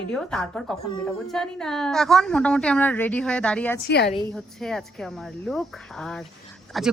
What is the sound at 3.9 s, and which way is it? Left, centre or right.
Speech, left.